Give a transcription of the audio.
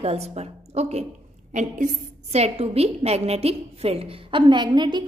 पर। Okay, and is said to be magnetic field. अब magnetic